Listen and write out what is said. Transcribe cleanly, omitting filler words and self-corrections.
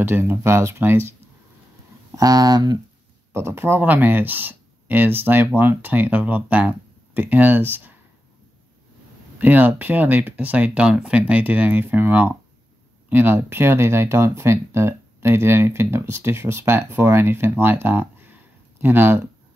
In the first place. But the problem is they won't take the VOD down because, you know, purely because they don't think they did anything wrong. You know, purely they don't think that they did anything that was disrespectful or anything like that. You know,